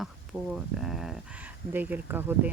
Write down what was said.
По декілька годин.